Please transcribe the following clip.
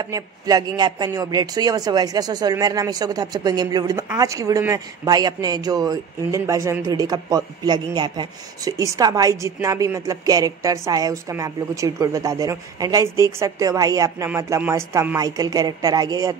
अपने plugging app का new update. सो ये बस गाइस का सो मेरा नाम है स्वागत है आप सबका game play video में। आज की वीडियो में भाई अपने जो Indian bike 3D का प्लगिंग ऐप है, सो इसका भाई जितना भी मतलब कैरेक्टर्स आया है उसका मैं आप लोग को चीट कोड बता दे रहा हूँ। एंड गाइस देख सकते हो भाई अपना मतलब मस्त था माइकल कैरेक्टर आ गया।